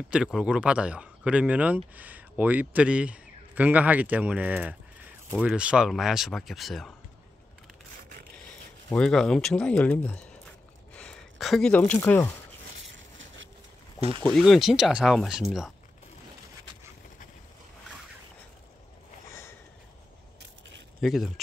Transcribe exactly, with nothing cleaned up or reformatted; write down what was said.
잎들이 골고루 받아요. 그러면은 오이 잎들이 건강하기 때문에 오이를 수확을 많이 할 수밖에 없어요. 오이가 엄청나게 열립니다. 크기도 엄청 커요. 굵고 이건 진짜 아삭하고 맛있습니다. 여기도.